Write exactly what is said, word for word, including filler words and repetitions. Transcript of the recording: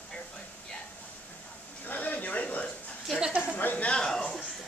Barefoot yet. And I live in New England. Like, right now.